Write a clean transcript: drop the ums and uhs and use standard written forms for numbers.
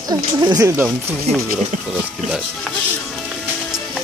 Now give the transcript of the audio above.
Там розкидаєш.